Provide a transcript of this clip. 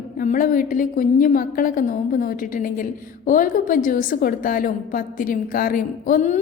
നമ്മളെ വീട്ടിൽ കുഞ്ഞു മക്കളൊക്കെ നോമ്പ് നോറ്റിട്ടുണ്ടെങ്കിൽ ഓൽക്കിപ്പം ജ്യൂസ് കൊടുത്താലും പത്തിരിയും കറിയും ഒന്നും.